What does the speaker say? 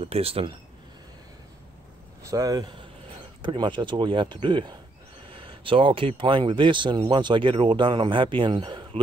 The piston. So pretty much that's all you have to do. So I'll keep playing with this, and once I get it all done and I'm happy and